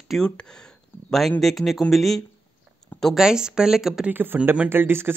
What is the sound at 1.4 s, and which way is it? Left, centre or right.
Speech, centre.